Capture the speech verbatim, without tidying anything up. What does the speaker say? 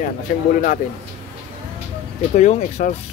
Yan, assemble natin. Ito yung exhaust.